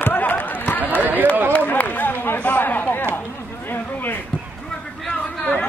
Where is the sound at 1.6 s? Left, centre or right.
Left.